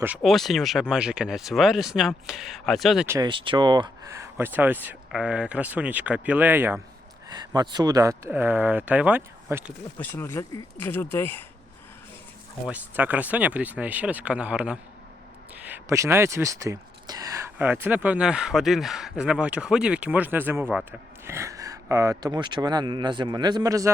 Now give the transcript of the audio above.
Також осінь, вже майже кінець вересня. А це означає, що ось ця ось красунечка Пілея Мацуда Тайвань. Бачите, тут написано для людей. Ось ця красуня, подивіться на неї ще раз, яка вона гарна. Починає цвісти. Це, напевно, один з небагатьох видів, які можуть не зимувати. Тому що вона на зиму не змерзає.